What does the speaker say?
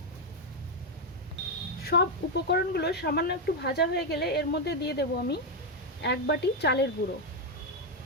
সব উপকরণগুলো সামান্য একটু ভাজা হয়ে গেলে এর মধ্যে দিয়ে দেবো আমি 1 বাটি চালের গুঁড়ো।